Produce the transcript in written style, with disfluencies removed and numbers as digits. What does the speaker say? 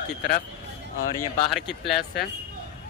की तरफ। और ये बाहर की प्लेस है।